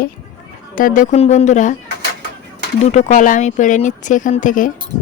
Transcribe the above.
তা দেখুন বন্ধুরা, দুটো কলা আমি পেড়ে নিচ্ছি এখান থেকে।